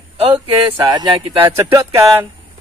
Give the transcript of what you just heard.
Oke, saatnya kita cedotkan.